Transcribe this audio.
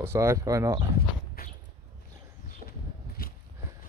Outside, why not?